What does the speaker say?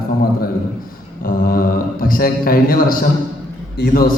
മാത്രമായിരുന്നു. പക്ഷേ കഴിഞ്ഞ വർഷം ഈ ദിവസം.